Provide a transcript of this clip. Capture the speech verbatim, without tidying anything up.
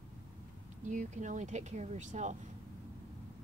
You can only take care of yourself.